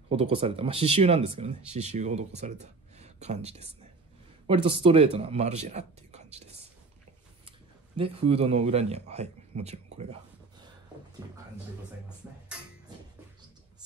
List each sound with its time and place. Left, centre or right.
0.1 s speech: centre
8.0 s speech: centre
11.2 s speech: centre